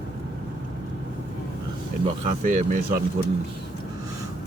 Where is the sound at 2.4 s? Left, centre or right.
Right.